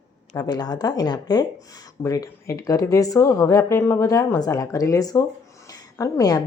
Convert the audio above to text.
કાપેલા હતા, એને આપણે બટેટામાં એડ કરી દઈશું. હવે આપણે એમાં બધા મસાલા કરી લઈશું અને મેં આ